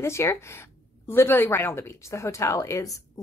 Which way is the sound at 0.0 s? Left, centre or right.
Left.